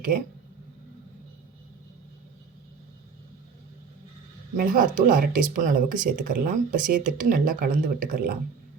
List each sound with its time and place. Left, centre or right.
4.5 s speech: right